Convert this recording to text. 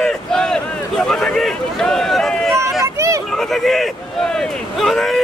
माता की।